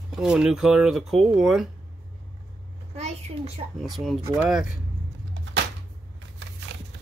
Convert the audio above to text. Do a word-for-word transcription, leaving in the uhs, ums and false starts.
Oh, a new color of the cool one. Ice cream truck. This one's black.